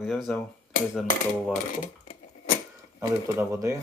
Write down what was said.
Я взяв гейзерну кавоварку, налив туди води.